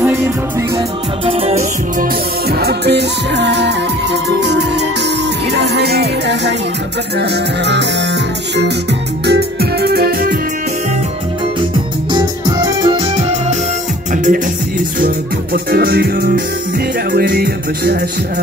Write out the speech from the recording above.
Cabdicasiis waa boqortooyo, dirac weeye bashaasha.